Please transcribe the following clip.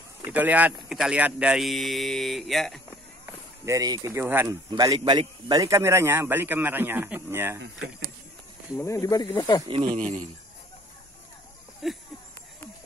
Kita lihat dari ya, dari kejauhan. Balik, balik, balik kameranya, balik kameranya. Ya. Gimana yang dibalik gimana? Ini, ini, ini.